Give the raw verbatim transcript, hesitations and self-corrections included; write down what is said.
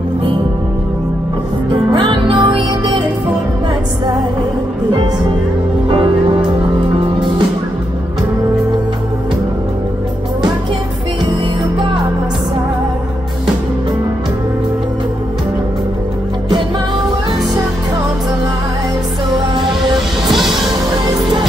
Me. And I know you did it for nights like these. Oh, I can feel you by my side. And my worship comes alive, so I will.